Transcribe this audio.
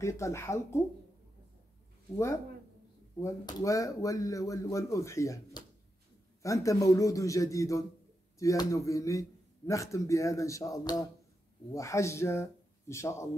الحلق والأضحية. فأنت مولود جديد، tu es un nouveau-né. نختم بهذا إن شاء الله، وحج إن شاء الله.